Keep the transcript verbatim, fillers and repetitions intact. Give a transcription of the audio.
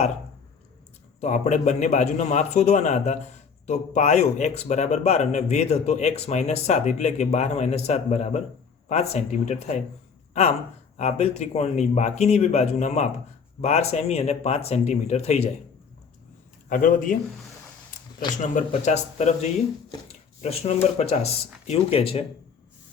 તો આપણે બંને બાજુના માપ શોધવાના હતા. તો પાયો એક્સ બરાબર બાર અને વેધ હતો એક્સ માઇનસ સાત, એટલે કે બાર માઇનસ સાત બરાબર પાંચ સેન્ટીમીટર થાય. આમ આપેલ ત્રિકોણની બાકીની બે બાજુના માપ બાર સેમી અને પાંચ સેન્ટીમીટર થઈ જાય. આગળ વધીએ, પ્રશ્ન નંબર પચાસ તરફ જઈએ. પ્રશ્ન નંબર પચાસ એવું કહે છે.